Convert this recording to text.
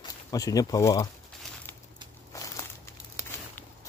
Maksudnya bawa.